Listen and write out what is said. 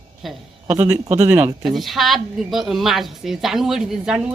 হ্যাঁ। কতদিন আগে থেকে? 7 মাস হচ্ছে, জানুয়ারি।